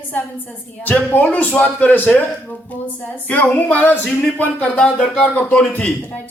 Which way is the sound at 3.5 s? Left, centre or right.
Left.